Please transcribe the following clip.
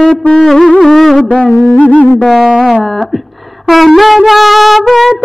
పూదండ Amaravati.